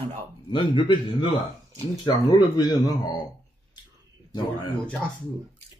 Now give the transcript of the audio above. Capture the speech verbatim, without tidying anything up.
着。那你就别寻思了，你想出来不一定能好。那玩意儿有家私。